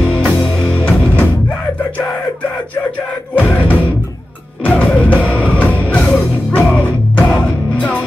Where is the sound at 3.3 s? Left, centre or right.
Left.